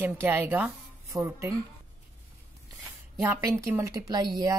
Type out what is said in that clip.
क्या आएगा 14। यहाँ पे इनकी मल्टीप्लाई ये आ